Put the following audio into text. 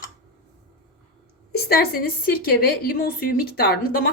İsterseniz sirke ve limon suyu miktarını damak